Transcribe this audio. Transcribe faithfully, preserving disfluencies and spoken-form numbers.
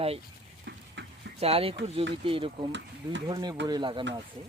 প্রায় চার একর জমিতে এরকম দুই ধরনের বড়ই লাগানো আছে।